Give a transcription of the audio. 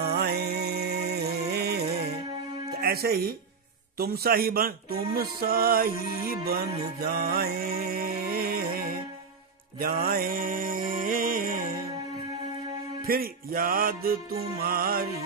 तो ऐसे ही तुम सा ही बन जाए जाए, फिर याद तुम्हारी।